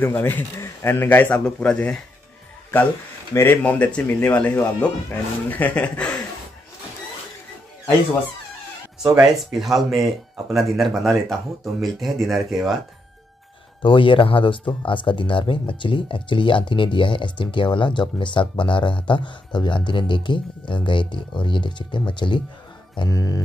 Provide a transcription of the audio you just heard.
दूंगा मैं। And guys आप लोग पूरा जो है कल मेरे मॉम डैड से मिलने वाले हो आप लोग। एंड आइए सुबह। सो गाइस फिलहाल मैं अपना डिनर बना लेता हूँ, तो मिलते हैं डिनर के बाद। तो ये रहा दोस्तों आज का डिनर में मछली। एक्चुअली ये आंटी ने दिया है स्टीम किया वाला, जब मैं साग बना रहा था तभी आंटी ने दे के गए थे। और ये देख सकते हैं मछली। एंड।